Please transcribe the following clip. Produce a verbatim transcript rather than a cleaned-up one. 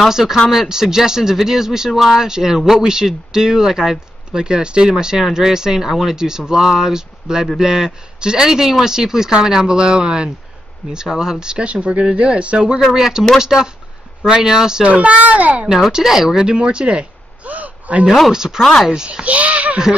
Also comment suggestions of videos we should watch and what we should do. Like I've like I stated in my San Andreas thing, I want to do some vlogs, blah blah blah. Just anything you want to see, please comment down below, and me and Scott will have a discussion if we're going to do it. So we're going to react to more stuff right now. So tomorrow. No, today. We're going to do more today. I know, surprise. Yeah.